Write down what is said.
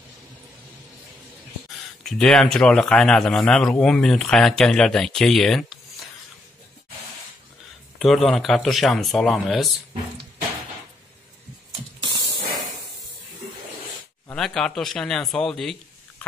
Juda ham chiroyli qaynadi. Mana bir 10 minut qaynatganinglardan keyin 4 dona kartoshkamizni solamiz. Mana kartoshkani ham soldik.